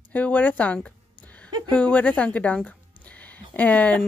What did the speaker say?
Who would have thunk? Who would have thunk a dunk? And